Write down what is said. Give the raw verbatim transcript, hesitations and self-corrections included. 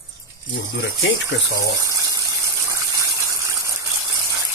Gordura quente, pessoal, ó.